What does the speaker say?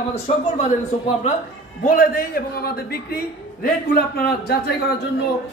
আমাদের সকল বাজারের সোফা আমরা বলে দেই এবং আমাদের বিক্রি রেটগুলো আপনারা যাচাই করার জন্য।